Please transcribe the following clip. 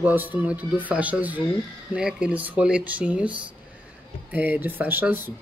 Gosto muito do faixa azul, né? Aqueles roletinhos de faixa azul.